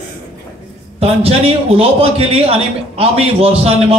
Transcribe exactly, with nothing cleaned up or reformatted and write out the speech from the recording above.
तांच्यांनी उलोवपां केली आनी आमी वर्सां.